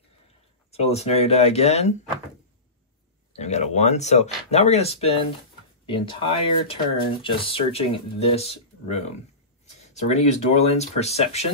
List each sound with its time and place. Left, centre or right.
0.7 s speech: left
3.3 s speech: left